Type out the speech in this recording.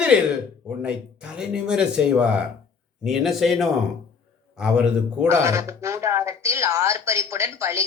எதிரில் உன்னை தலைநிமிர செய்வார். நீ என்ன செய்யணும்? அவரது கூடாரத்தில் ஆர்ப்பரிப்புடன் பலி.